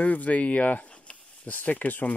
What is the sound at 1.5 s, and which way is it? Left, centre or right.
Speech, left.